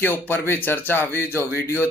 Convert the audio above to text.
के ऊपर भी चर्चा हुई। जो वीडियो।